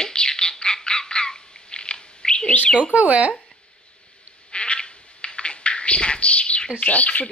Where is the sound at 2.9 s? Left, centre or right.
Right.